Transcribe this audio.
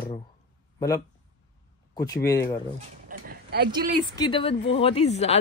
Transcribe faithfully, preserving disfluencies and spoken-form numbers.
रहा हूँ, मतलब कुछ भी नहीं कर रहा हूँ। एक्चुअली इसकी तबीयत बहुत ही ज़्यादा।